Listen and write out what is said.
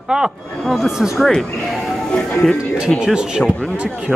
Oh, this is great. It teaches children to kill.